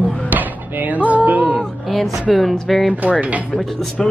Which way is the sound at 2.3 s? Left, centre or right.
Centre.